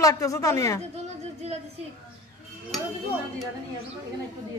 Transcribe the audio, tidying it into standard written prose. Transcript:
লাগতেছে তানিয়া। জিরা দিছি।